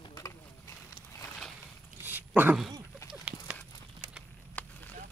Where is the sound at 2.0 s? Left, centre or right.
Right.